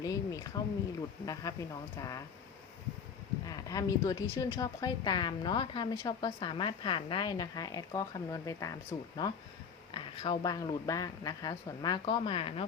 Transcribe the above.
เลขมีเข้ามีหลุดนะคะพี่น้องจ๋า ถ้ามีตัวที่ชื่นชอบค่อยตามเนาะถ้าไม่ชอบก็สามารถผ่านได้นะคะแอดก็คำนวณไปตามสูตรเนาะ เข้าบ้างหลุดบ้างนะคะ ส่วนมากก็มาเนาะ